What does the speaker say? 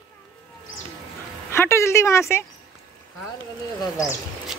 हटो जल्दी वहाँ से।